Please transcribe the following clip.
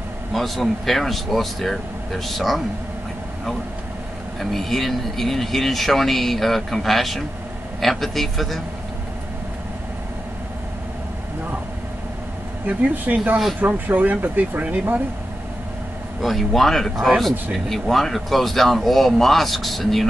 Muslim parents lost their son. I mean, he didn't show any compassion, empathy for them. No. Have you seen Donald Trump show empathy for anybody? Well, he wanted to close. I haven't seen it. He wanted to close down all mosques in the United.